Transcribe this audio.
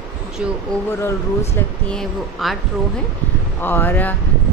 जो ओवरऑल रोज़ लगती हैं वो 8 रो हैं और।